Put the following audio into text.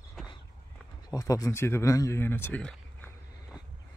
Paxtasini cheti bilan kelgan chegara.